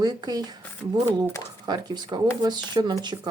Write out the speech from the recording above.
Великий Бурлук, Харківська область. Що нам чекає?